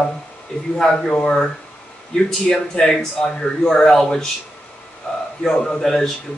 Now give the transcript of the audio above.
If you have your UTM tags on your URL, which if you don't know what that is, you can